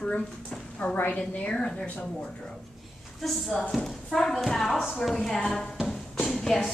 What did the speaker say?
Room are right in there, and there's a wardrobe. This is the front of the house where we have two guest